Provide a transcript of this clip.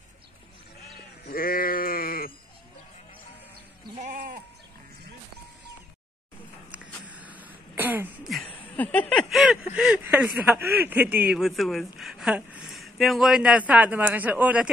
Elisa ne diyorsunuz? Ben koyunları sardım arkadaşlar. Orada.